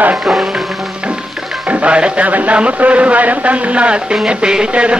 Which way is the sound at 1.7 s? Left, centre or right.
Right.